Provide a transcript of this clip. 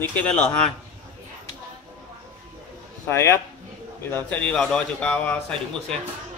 XL2 size S. Bây giờ sẽ đi vào đo chiều cao size đứng của xe.